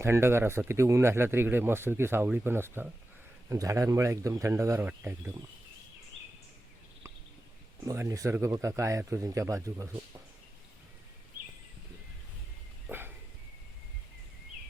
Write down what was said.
थंडगार असं. किती ऊन असला तरी इकडे मस्तपैकी सावली पण असतं आणि झाडांमुळे एकदम थंडगार वाटतं एकदम. बघा निसर्ग बघा काय आहे तो त्यांच्या बाजूक असो.